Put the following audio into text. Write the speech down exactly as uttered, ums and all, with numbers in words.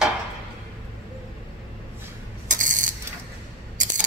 (no speech)